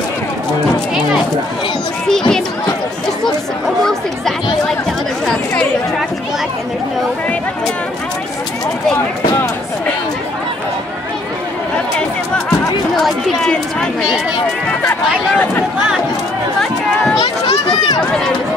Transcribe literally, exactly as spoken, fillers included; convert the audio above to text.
Minute, twenty seconds. Let's see, and this looks almost exactly like the other track. The track is black and there's no like thing. Okay, so what? You know, like big T V screen right here. Bye, girls. Good luck. Good luck, girls. Keep looking over there.